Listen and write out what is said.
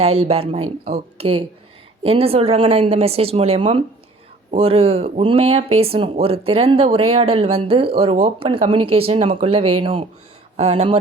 I'll bear mine. Okay, என்ன சொல்கிறாங்கன்னா இந்த மெசேஜ் மூலயமா ஒரு உண்மையாக பேசணும், ஒரு திறந்த உரையாடல் வந்து ஒரு ஓப்பன் கம்யூனிகேஷன் நமக்குள்ளே வேணும். நம்ம.